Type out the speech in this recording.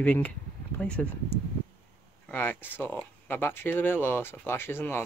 Moving places. Right, so my battery's a bit low, so flash isn't on.